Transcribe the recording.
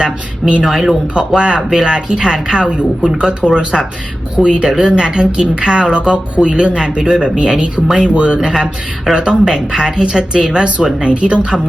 มีน้อยลง เพราะว่าเวลาที่ทานข้าวอยู่คุณก็โทรศัพท์คุยแต่เรื่องงานทั้งกินข้าวแล้วก็คุยเรื่องงานไปด้วยแบบนี้ อันนี้คือไม่ work นะคะเราต้องแบ่ง part ให้ชัดเจนว่าส่วนไหนที่ต้องทำ